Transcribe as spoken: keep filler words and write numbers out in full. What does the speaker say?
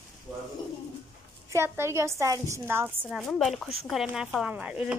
Fiyatları gösterdim şimdi alt sıranın. Böyle kurşun kalemler falan var. Ürün.